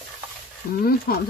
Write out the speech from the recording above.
หอม